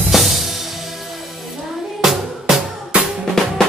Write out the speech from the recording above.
(no speech)